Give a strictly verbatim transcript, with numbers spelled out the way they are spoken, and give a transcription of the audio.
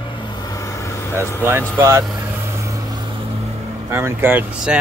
Has blind spot, Harman Kardon sound.